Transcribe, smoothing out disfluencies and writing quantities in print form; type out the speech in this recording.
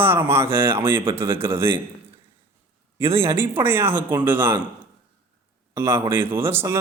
ஆதாரமாக அமைய பெற்றிருக்கிறது. இதை அடிப்படையாக கொண்டுதான் அல்லாஹுடைய தூதர்.